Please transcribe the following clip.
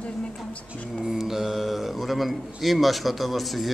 Ուրեմն իմ աշխատավարձը։